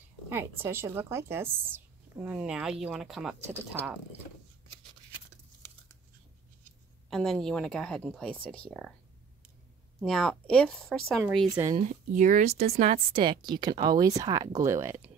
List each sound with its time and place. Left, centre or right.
0.3 s a woman's voice: centre
7.1 s speech: centre
9.9 s speech: centre
11.5 s a woman's voice: centre
11.8 s a woman's voice: right; by 15.0 s centre